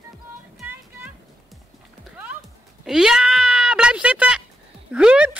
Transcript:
Ja, blijf zitten. Goed.